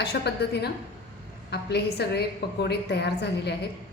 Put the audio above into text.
अशा पद्धतीनं आपले हे सगळे पकोडे तयार झालेले आहेत.